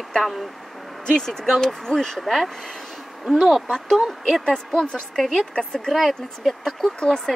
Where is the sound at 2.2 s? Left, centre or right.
Centre.